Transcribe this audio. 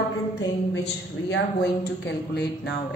Important thing which we are going to calculate now.